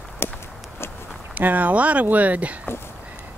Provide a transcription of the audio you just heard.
And a lot of wood.